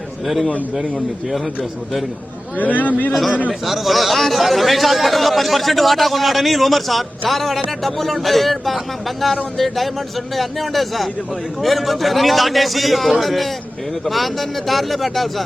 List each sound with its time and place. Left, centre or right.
0.8 s speech: centre
2.6 s a man's voice: left
3.1 s speech: centre